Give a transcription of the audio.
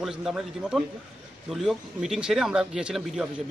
বলেছেন। আমরা রীতিমতন দলীয় মিটিং সেরে আমরা গিয়েছিলাম বিডিও অফিসে।